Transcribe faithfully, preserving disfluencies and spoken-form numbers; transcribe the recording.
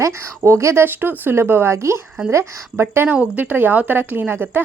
ಒಗೆದಷ್ಟು ಸುಲಭವಾಗಿ, ಅಂದರೆ ಬಟ್ಟೆನ ಒಗೆದಿಟ್ರೆ ಯಾವ ಥರ ಕ್ಲೀನ್ ಆಗುತ್ತೆ.